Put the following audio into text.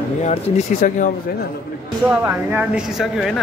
हामी यहाँबाट चाहिँ निस्किसक्यौँ अब चाहिँ होइन। सो अब हामी यहाँबाट निस्किसक्यौँ होइन।